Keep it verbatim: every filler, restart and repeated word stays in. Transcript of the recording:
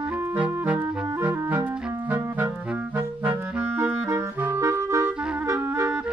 (no speech)